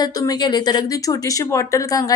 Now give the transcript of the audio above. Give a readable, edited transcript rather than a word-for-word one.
जर तुम्ही गेले तर अगदी छोटीशी बॉटल गंगा.